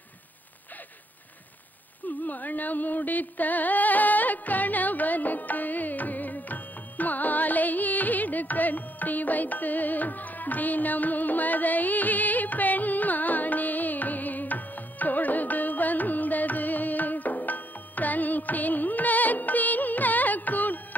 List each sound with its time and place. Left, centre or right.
2.2 s music: left